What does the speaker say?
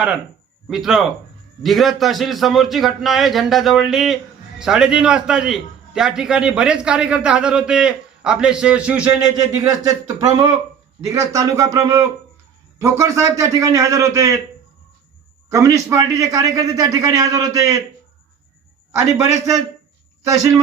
कारण मित्र, दिग्रस तहसील समोरची घटना आहे, झेंडा जवळली 3:30 वाजताची. त्या ठिकाणी बरेच कार्यकर्ते हजर होते. आपले शिवसेनेचे दिग्रसचे प्रमुख, दिग्रस तालुका प्रमुख ठोकर साहेब त्या ठिकाणी हजर होते. कम्युनिस्ट पार्टीचे कार्यकर्ते त्या ठिकाणी हजर होते आणि बरेचसे तहसील.